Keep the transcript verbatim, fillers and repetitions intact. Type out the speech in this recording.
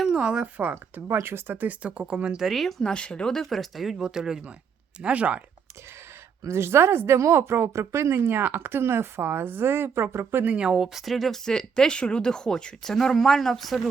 Дивно, але факт. Бачу статистику коментарів, наші люди перестають бути людьми. На жаль. Зараз йде мова про припинення активної фази, про припинення обстрілів, це те, що люди хочуть. Це нормально абсолютно.